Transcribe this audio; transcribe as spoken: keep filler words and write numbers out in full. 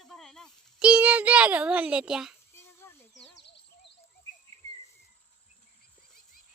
भरायला. तीनच बॅग भरले त्या. तीनच भरले ते.